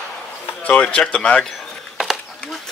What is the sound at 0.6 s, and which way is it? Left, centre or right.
Speech, left.